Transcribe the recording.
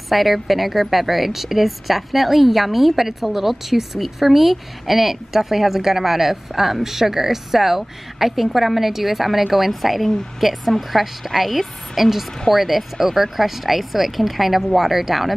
Cider vinegar beverage. It is definitely yummy, but it's a little too sweet for me, and it definitely has a good amount of sugar. So I think what I'm going to do is I'm going to go inside and get some crushed ice and just pour this over crushed ice so it can kind of water down a